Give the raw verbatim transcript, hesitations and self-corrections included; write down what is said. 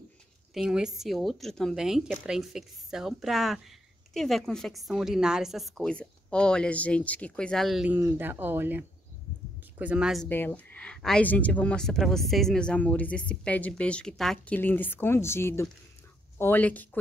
Tenho esse outro também, que é pra infecção, pra que tiver com infecção urinária, essas coisas. Olha, gente, que coisa linda, olha. Que coisa mais bela. Ai, gente, eu vou mostrar pra vocês, meus amores, esse pé de beijo que tá aqui lindo, escondido. Olha que coisa.